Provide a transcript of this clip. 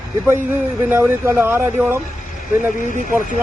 ഇപ്പൊ ഇത് പിന്നെ അവർ 6 അടിയോളം പിന്നെ വീതി കുറച്ച്.